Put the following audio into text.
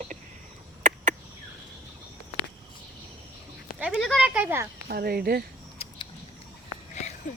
আর এইটা।